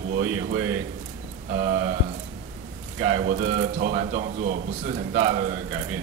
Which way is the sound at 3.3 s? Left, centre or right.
Right.